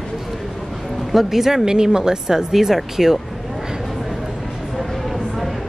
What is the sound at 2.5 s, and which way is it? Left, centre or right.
Speech, centre.